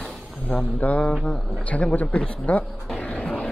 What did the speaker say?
감사합니다. 자전거 좀 빼겠습니다.